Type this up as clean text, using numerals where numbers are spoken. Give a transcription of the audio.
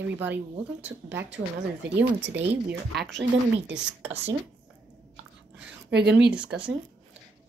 Everybody, welcome back to another video, and today we are actually going to be discussing